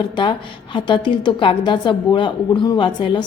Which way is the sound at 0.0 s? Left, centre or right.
Left.